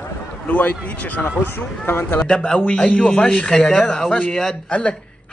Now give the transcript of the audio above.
Blue White Beach عشان اخشه 8000. كداب قوي. أيوه فشخ يا جدع، كداب قوي فشخ. يا قال لك.